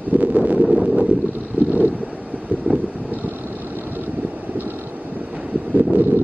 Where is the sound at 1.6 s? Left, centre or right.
Right.